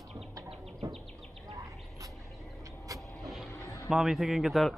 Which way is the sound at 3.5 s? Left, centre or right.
Left.